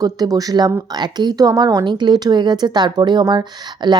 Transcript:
করতে বসলাম। একেই তো আমার অনেক লেট হয়ে গেছে, তারপরেও আমার।